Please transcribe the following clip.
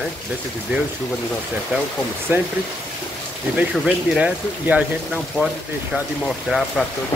Né? Bênção de Deus, chuva no nosso sertão, como sempre. E vem chovendo direto e a gente não pode deixar de mostrar para todo